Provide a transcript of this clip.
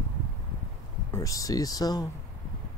Narciso.